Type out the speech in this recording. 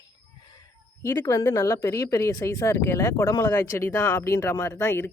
இதுக்கு வந்து நல்லா பெரிய பெரிய சைஸாக இருக்கையில் குடமிளகாய் செடி தான் அப்படின்ற மாதிரி தான் இருக்குது.